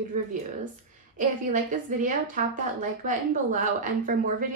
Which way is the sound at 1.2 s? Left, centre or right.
Right.